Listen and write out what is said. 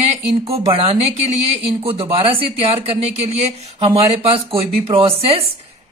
इनको बढ़ाने के लिए, इनको दोबारा से तैयार करने के लिए हमारे पास कोई भी प्रोसेस।